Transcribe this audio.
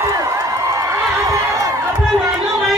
આપણા નાનો.